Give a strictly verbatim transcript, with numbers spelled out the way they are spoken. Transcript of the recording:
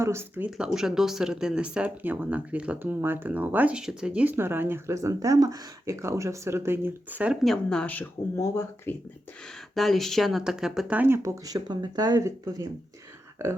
Розквітла уже до середини серпня, вона квітла, тому майте на увазі, що це дійсно рання хризантема, яка вже в середині серпня в наших умовах квітне. Далі ще на таке питання, поки що пам'ятаю, відповім.